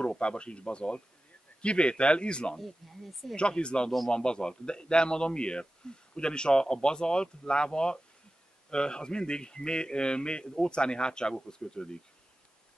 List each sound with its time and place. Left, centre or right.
0.2 s a man's voice: left
2.5 s speech: centre
3.3 s a man's voice: left